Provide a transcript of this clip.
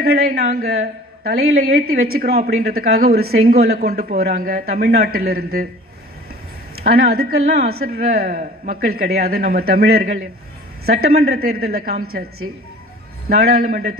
நாங்க தலையில ஏத்தி வச்சுக்கிறோம் அப்படின்றதுக்காக ஒரு செங்கோலை கொண்டு போறாங்க தமிழ்நாட்டிலிருந்து. ஆனா அதுக்கெல்லாம் அசர்ற மக்கள் கிடையாது நம்ம தமிழர்கள். சட்டமன்ற தேர்தலில் காமிச்சாச்சு, நாடாளுமன்ற.